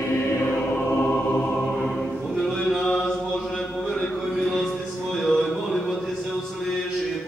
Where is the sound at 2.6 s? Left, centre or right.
Centre.